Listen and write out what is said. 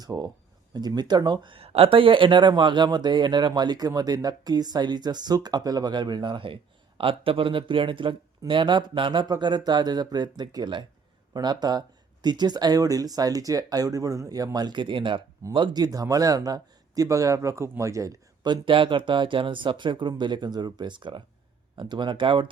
हो, म्हणजे मित्रांनो, आता या येणाऱ्या मागामध्ये, येणाऱ्या मालिकेमध्ये नक्की सायलीचं सुख आपल्याला बघायला मिळणार आहे. आत्तापर्यंत प्रियाने तिला नाना नाना प्रकारे त्रास द्यायचा प्रयत्न केला आहे, पण आता तिचेच आईवडील सायलीचे आईवडील म्हणून या मालिकेत येणार. मग जी धमाल येणार ना, ती बघायला आपल्याला खूप मजा येईल. पण त्याकरता चॅनल सबस्क्राईब करून बेल आयकॉन जरूर प्रेस करा. आणि तुम्हाला काय वाटतं?